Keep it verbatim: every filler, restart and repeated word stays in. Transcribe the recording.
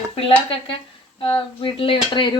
പിള്ളേർക്കൊക്കെ വീട്ടിൽ എത്ര എരിവ്.